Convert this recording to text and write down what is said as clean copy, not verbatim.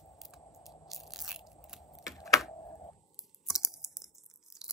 (no speech)